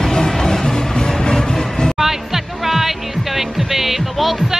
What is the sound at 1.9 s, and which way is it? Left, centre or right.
Music, centre.